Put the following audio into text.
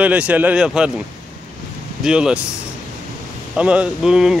Böyle şeyler yapardım diyorlar. Ama bu mümkün.